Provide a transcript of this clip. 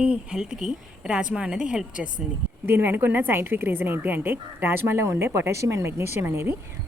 హెల్త్కి రాజ్మా అన్నది హెల్ప్ చేస్తుంది. దీని వెనుకున్న సైంటిఫిక్ రీజన్ ఏంటి అంటే రాజ్మాలో ఉండే potassium and magnesium అనేవి